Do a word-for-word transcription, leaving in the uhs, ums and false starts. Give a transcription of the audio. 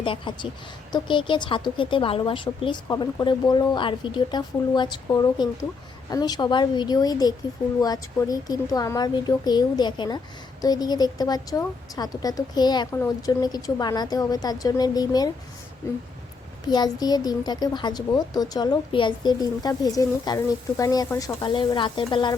দেখাচ্ছি। তো কে কে ছাতু খেতে ভালোবাসো প্লিজ কমেন্ট করে বলো, আর ভিডিওটা ফুল ওয়াচ করো। কিন্তু আমি সবার ভিডিওই দেখি, ফুল ওয়াচ করি, কিন্তু আমার ভিডিও কেউ দেখে না। তো এদিকে দেখতে পাচ্ছ ছাতু টাতু খেয়ে এখন ওর জন্য কিছু বানাতে হবে, তার জন্য ডিমের পেঁয়াজ দিয়ে ডিমটাকে ভাজবো। তো চলো পেঁয়াজ দিয়ে ডিমটা ভেজে নিই, কারণ একটুখানি এখন সকালে রাতের বেলার।